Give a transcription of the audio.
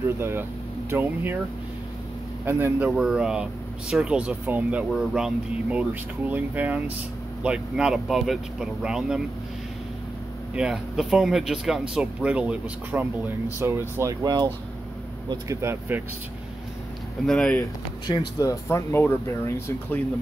The dome here, and then there were circles of foam that were around the motor's cooling fans, like not above it, but around them. Yeah, the foam had just gotten so brittle it was crumbling, so it's like, well, let's get that fixed. And then I changed the front motor bearings and cleaned them.